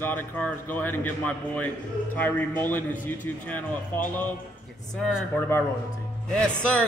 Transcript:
Exotic Cars. Go ahead and give my boy Tyree Mollin his YouTube channel a follow. Yes, sir. Supported by royalty. Yes, sir.